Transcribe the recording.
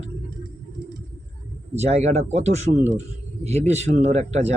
জায়গাটা কত সুন্দর, হেভি সুন্দর একটা জায়গা।